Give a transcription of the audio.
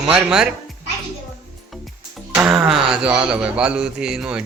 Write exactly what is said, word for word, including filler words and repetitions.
માર માર. હા, જો હાલો ભાઈ, બાલુથી નો.